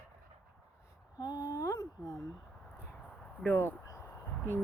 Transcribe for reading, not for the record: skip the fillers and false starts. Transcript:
หอมหอม ดอก